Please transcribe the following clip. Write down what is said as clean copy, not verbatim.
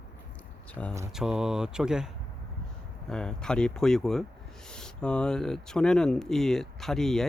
자, 저쪽에 다리 보이고, 전에는 이 다리에